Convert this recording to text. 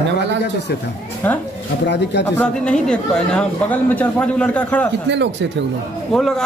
वाला क्या चीज से था? हाँ? अपराधी क्या चीज? अपराधी नहीं देख पाए ना, हम बगल में 4-5 वो लड़का खड़ा था। कितने लोग से थे वो लोग? वो लोग।